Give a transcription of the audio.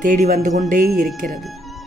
தேடி வந்து கொண்டே இருக்கிறது.